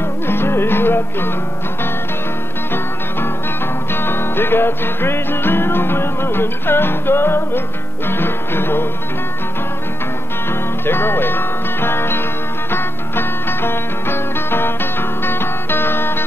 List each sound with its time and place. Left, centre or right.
0.3 s music: left
3.9 s music: left
10.9 s music: left